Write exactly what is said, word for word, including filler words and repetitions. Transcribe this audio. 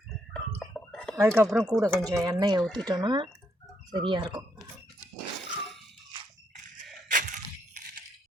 அதுக்கப்புறம் கூட கொஞ்சம் எண்ணெயை ஊற்றிட்டோன்னா சரியாக இருக்கும்.